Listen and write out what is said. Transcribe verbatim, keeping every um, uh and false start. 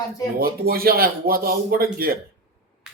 હોતું હશે, હવે હુવા તો આવવું પડે ને ઘેર.